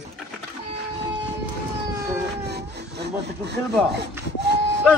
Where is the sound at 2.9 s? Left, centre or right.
Right.